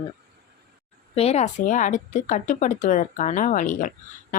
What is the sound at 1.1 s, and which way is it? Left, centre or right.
Speech, left.